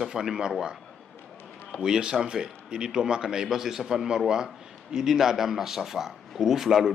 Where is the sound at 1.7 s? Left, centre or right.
Centre.